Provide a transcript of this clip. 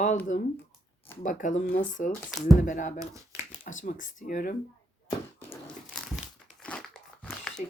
Aldım. Bakalım nasıl, sizinle beraber açmak istiyorum. Şu